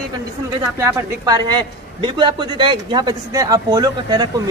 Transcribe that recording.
Condition guys आप यहाँ पर देख पा रहे हैं, बिल्कुल आपको यहाँ पर देख सकते हैं अपोलो का टायर आपको।